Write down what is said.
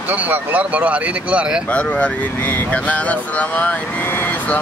Itu nggak keluar, baru hari ini keluar ya? Baru hari ini, karena anak selama ini.